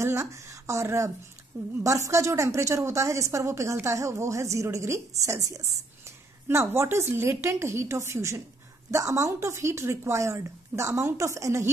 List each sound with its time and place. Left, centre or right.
0.0 s a woman's voice: right
6.4 s a woman's voice: right